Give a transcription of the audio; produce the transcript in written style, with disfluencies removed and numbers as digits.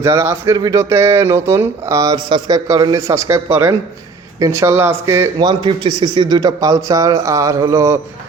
যারা আজকের ভিডিওতে নতুন আর সাবস্ক্রাইব করেননি, সাবস্ক্রাইব করেন। ইনশাল্লাহ আজকে 150 সিসি দুইটা পালসার আর হলো।